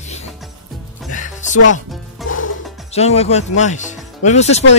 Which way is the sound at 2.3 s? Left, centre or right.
Left.